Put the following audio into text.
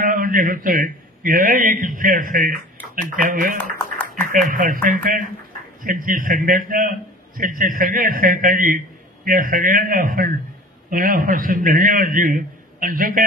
मध्ये होतोय याला एक इतिहास आहे. आणि त्यामुळे विकास पाटणकर, त्यांची संघटना, त्यांचे सगळे सहकारी या सगळ्यांना आपण मनापासून धन्यवाद देऊ. आणि जो काय.